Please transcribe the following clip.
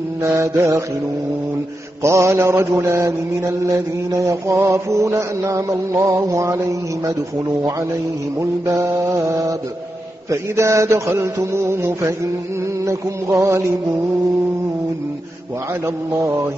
إنا داخلون. قال رجلان من الذين يخافون أنعم الله عليهم ادخلوا عليهم الباب فإذا دخلتموه فإنكم غالبون وعلى الله.